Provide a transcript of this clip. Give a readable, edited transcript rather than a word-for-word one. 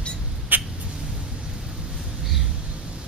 (no speech)